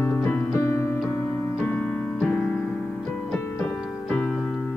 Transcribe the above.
(no speech)